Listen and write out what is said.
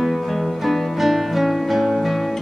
(no speech)